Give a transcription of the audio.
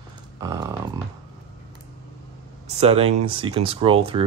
Settings, you can scroll through.